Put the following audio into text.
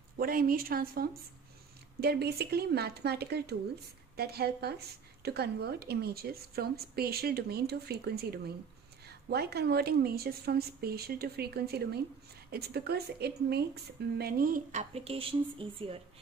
What are image transforms? They're basically mathematical tools that help us to convert images from spatial domain to frequency domain. Why converting images from spatial to frequency domain? It's because it makes many applications easier.